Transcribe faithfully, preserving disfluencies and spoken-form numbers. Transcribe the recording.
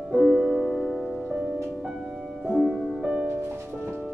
(no speech)